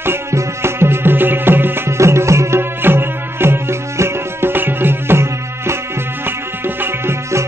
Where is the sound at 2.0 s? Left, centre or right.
Right.